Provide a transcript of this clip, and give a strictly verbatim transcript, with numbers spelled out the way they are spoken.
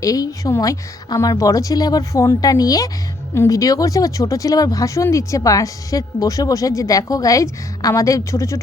এই সময় আমার বড় ছেলে আবার ফোনটা নিয়ে ভিডিও করছে, আবার ছোটো ছেলে আবার ভাষণ দিচ্ছে পাশে বসে বসে যে দেখো গাইজ, আমাদের ছোটো ছোটো।